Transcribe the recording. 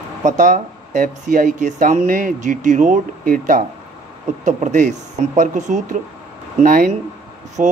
पता FCI के सामने, GT road, एटा, उत्तर प्रदेश। संपर्क सूत्र 9।